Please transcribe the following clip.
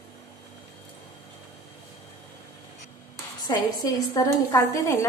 Side से इस तरह निकालते रहना।